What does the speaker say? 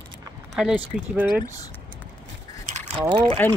Hello, squeaky birds. Oh, and